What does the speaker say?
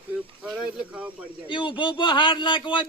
ફરે એટલે ખાવા પડી જાય. એ ઊભો ઊભો હાર લાગ હોય.